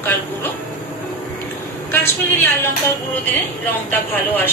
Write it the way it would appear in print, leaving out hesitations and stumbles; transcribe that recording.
লঙ্কার গুঁড়ো। কাশ্মীরি লাল লঙ্কার গুঁড়ো দিলে রংটা ভালো আসে।